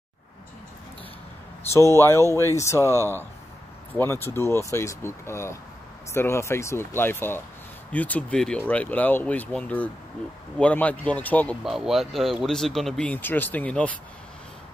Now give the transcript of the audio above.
So I always wanted to do a Facebook, instead of a Facebook Live, YouTube video, right? But I always wondered, what am I going to talk about? What is it going to be interesting enough?